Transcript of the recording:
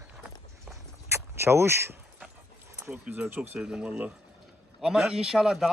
Çavuş. Çok güzel, çok sevdim valla. Ama inşallah daha.